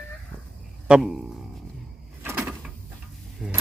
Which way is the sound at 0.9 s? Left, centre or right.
Centre.